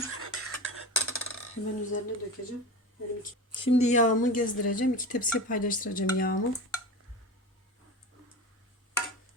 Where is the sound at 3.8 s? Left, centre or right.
Left.